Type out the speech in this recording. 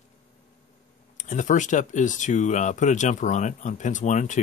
And the first step is to put a jumper on it on pins 1 and 2.